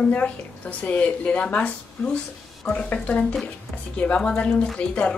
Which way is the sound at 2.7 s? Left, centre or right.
Left.